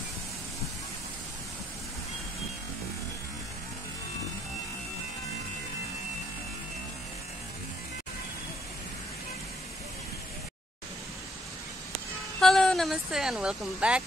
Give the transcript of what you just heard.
Hello, namaste and welcome back.